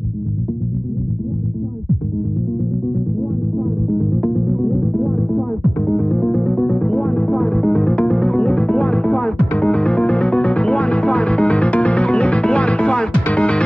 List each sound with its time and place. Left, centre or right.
4.2 s music: centre
7.5 s music: centre